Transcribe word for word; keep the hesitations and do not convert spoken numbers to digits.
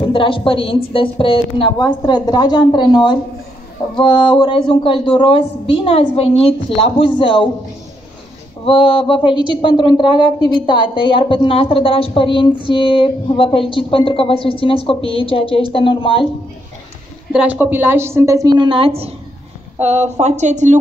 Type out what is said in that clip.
Dragi părinți, despre dumneavoastră, dragi antrenori, vă urez un călduros bine ați venit la Buzău. Vă, vă felicit pentru întreaga activitate, iar pe dumneavoastră, dragi părinți, vă felicit pentru că vă susțineți copiii, ceea ce este normal. Dragi copilași, sunteți minunați, faceți lucruri.